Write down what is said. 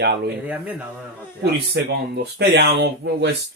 Halloween. Ed è ambientato nella notte. Pure il secondo. Speriamo.